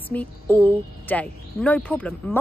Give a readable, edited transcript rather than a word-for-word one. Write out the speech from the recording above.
Me all day, no problem.